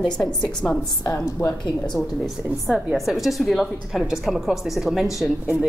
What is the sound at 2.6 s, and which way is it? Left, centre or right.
A woman's voice, centre.